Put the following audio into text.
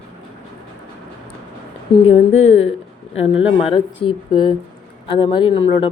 இங்கே வந்து நல்ல மரச்சீப்பு, அதை மாதிரி நம்மளோட.